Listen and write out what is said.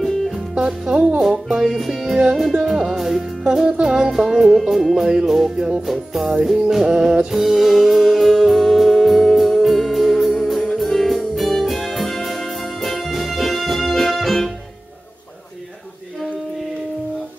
ตัดเขาออกไปเสียได้หาทางตั้งต้นใหม่โลกยังสดใสน่าเชย